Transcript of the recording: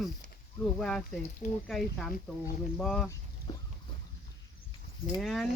ลูกว่าใส่ปูไก่สามโตแม่นบ่ แม่น